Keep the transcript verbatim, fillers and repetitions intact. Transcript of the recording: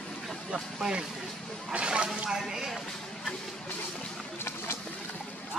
យ៉ាពេក។